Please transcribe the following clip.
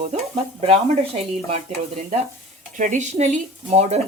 ಮತ್ತು ಬ್ರಾಹ್ಮಣ ಶೈಲಿಯಲ್ಲಿ ಮಾಡ್ತಿರೋದ್ರಿಂದ ಟ್ರೆಡಿಷ್ನಲಿ ಮಾಡರ್ನ್.